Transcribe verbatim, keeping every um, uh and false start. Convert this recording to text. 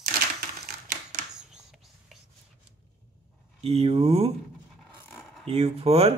U, U for.